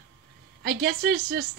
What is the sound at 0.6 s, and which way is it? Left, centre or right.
Speech, right.